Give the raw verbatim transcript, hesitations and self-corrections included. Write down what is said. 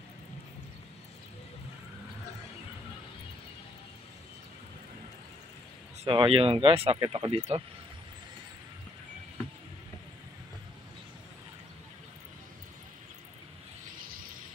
So ayun guys, akit ako dito.